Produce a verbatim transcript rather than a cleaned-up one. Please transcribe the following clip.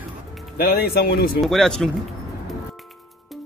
Dala zan yi samu wani musulmi ƙwarai a cikin ku?